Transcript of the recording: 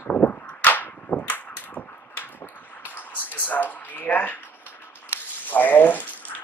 इसके साथ ये है वायर।